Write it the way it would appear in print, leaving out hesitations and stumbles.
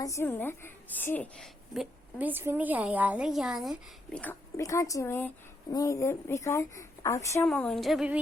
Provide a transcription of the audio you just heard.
Şimdi biz Finike'ye geldik. Yani birkaç yemeği neydi, birkaç akşam olunca bir.